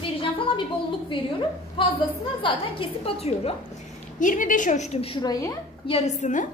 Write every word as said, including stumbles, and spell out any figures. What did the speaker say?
Vereceğim falan bir bolluk veriyorum. Fazlasını zaten kesip atıyorum. yirmi beş ölçtüm şurayı, yarısını.